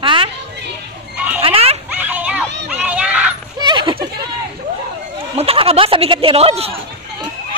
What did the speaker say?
Ha? Ano? Magtaka ka ba sa bigat ni Rog?